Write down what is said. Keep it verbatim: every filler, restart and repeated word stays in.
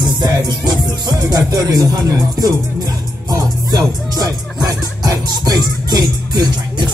Savage, ruthless. We got thirty and a hundred, two, four, seven, eight, eight, space, K, K.